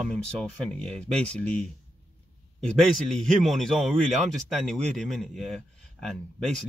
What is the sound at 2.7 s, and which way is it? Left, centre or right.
Speech, centre.